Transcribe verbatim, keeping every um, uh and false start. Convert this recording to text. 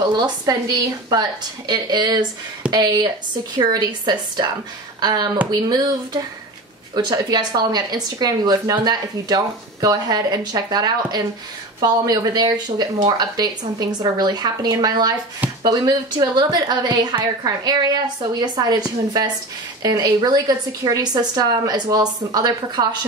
A little spendy, but it is a security system. Um, we moved, which if you guys follow me on Instagram, you would have known that. If you don't, go ahead and check that out and follow me over there. You'll get more updates on things that are really happening in my life. But we moved to a little bit of a higher crime area, so we decided to invest in a really good security system as well as some other precautions.